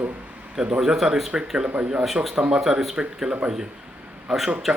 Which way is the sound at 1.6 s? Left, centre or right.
Right.